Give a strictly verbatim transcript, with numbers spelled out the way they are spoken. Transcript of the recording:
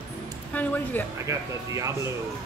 Honey, what did you get? I got the Diablo.